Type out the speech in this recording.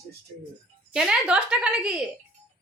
কেন 10 টাকা নাকি?